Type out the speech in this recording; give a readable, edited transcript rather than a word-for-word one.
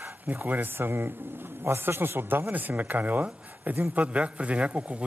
Никога не съм... Аз всъщност отдавна не си ме канила. Един път бях преди няколко години.